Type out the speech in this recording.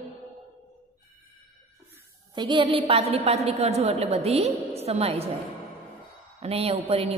થઈ ગઈ. એટલી પાતળી પાતળી કરજો એટલે બધી સમાઈ જાય. અને અહીંયા ઉપર એની.